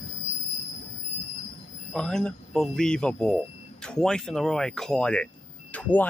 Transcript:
Unbelievable. Twice in a row I caught it. Twice.